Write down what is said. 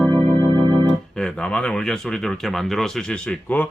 예, 나만의 올겐 소리도 이렇게 만들어 쓰실 수 있고.